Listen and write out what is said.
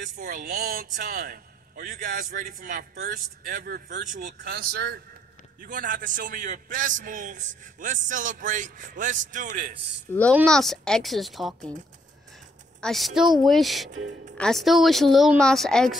This for a long time. Are you guys ready for my first ever virtual concert? You're gonna have to show me your best moves. Let's celebrate. Let's do this. Lil Nas X is talking. I still wish Lil Nas X.